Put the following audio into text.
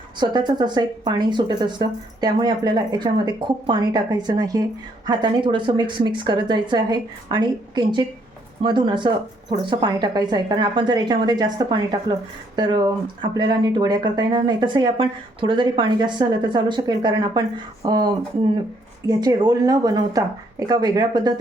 स्वतःचंच असं एक पाणी सुटत असतं, त्यामुळे आपल्याला याच्यामध्ये खूप पाणी टाकायचं नाही आहे. हाताने थोडंसं मिक्स मिक्स करत जायचं आहे आणि किंचित मधून असं थोडंसं पाणी टाकायचं आहे, कारण आपण जर याच्यामध्ये जास्त पाणी टाकलं तर आपल्याला नीट वड्या करता येणार नाही. तसंही आपण थोडं जरी पाणी जास्त झालं तर चालू शकेल, कारण आपण याचे रोल न बनवता एका वेगळ्या पद्धतीने.